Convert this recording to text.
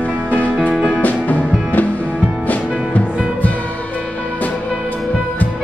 (no speech)